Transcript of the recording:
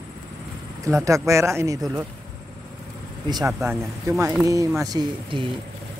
Geladak Perak ini dulur wisatanya. Cuma ini masih di